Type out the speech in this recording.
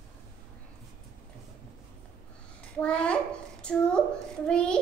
1, 2, 3.